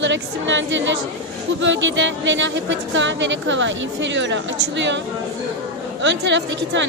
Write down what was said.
Olarak isimlendirilir. Bu bölgede vena hepatica, vena cava inferiora açılıyor. Ön tarafta iki tane